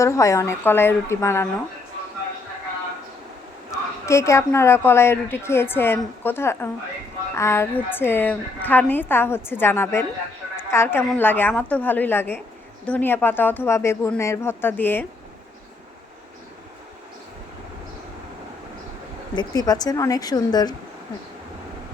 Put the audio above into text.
হয় অনেক কলাইয়ের রুটি বানানো। কে কে আপনারা কলাইয়ের রুটি খেয়েছেন কোথা আর হচ্ছে খাননি তা হচ্ছে জানাবেন, কার কেমন লাগে। আমার তো ভালোই লাগে ধনিয়া পাতা অথবা বেগুনের ভর্তা দিয়ে। দেখতেই পাচ্ছেন অনেক সুন্দর।